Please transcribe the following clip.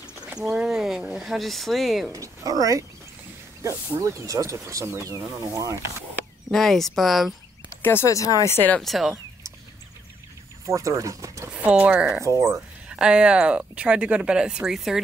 Morning. How'd you sleep? All right. Got really congested for some reason. I don't know why. Nice, bub. Guess what time I stayed up till? 4:30. 4. 4. I tried to go to bed at 3:30.